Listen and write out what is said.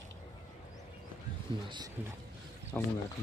Masih. Aku nggak.